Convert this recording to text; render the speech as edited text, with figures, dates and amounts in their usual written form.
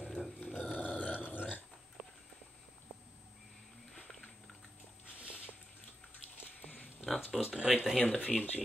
Not supposed to bite the hand that feeds you,